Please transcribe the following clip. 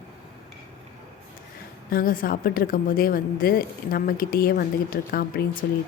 நாங்கள் சாப்பிட்ருக்கும் போதே வந்து நம்மக்கிட்டேயே வந்துக்கிட்டு இருக்கான் அப்படின்னு சொல்லிட்டு.